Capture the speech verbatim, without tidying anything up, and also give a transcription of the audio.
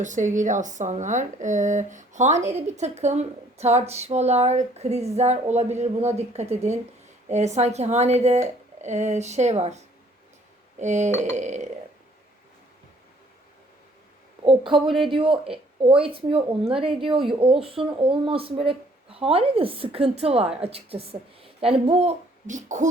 Sevgili aslanlar. E, hanede bir takım tartışmalar, krizler olabilir. Buna dikkat edin. E, sanki hanede e, şey var. E, o kabul ediyor, o etmiyor, onlar ediyor. Olsun olmasın, böyle hanede sıkıntı var açıkçası. Yani bu bir konu.